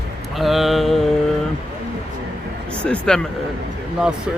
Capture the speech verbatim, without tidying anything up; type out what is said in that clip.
Eee, System nas.